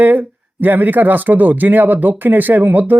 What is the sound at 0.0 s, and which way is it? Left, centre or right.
Speech, right.